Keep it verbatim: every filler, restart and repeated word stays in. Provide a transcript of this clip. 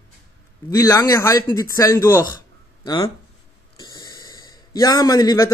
Wie lange halten die Zellen durch? Ja, ja, meine Lieben,